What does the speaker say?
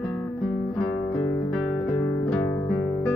(no speech)